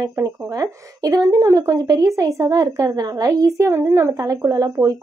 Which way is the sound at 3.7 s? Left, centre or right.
Right.